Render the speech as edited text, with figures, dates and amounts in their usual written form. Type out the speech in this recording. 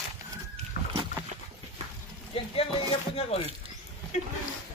Kiyang-kiyang lagi yapon nga kol.